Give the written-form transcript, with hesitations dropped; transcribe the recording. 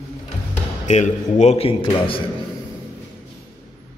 El walk-in closet.